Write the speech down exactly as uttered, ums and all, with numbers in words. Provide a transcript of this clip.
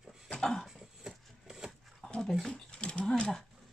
Ah. Oh ben zut, voilà.